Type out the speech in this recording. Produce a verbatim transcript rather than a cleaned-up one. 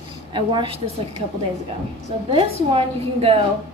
I washed this like a couple days ago. So this one you can go.